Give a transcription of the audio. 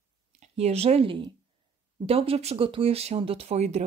Jeżeli dobrze przygotujesz się do twojej drogi,